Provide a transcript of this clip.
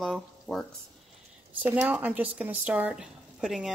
Works. So now I'm just going to start putting